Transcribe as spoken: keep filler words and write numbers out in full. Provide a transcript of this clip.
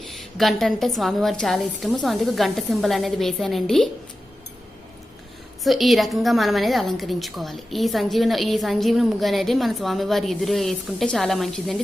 గంట అంటే స్వామివారు చాలా ఇష్టము. సో అందుకు గంట సింబల్ అనేది వేసానండి. సో ఈ రకంగా మనం అనేది అలంకరించుకోవాలి. ఈ సంజీవన ఈ సంజీవని ముగ్గు అనేది మన స్వామివారి ఎదురు వేసుకుంటే చాలా మంచిదండి.